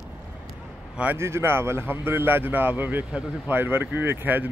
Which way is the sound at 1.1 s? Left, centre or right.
Right.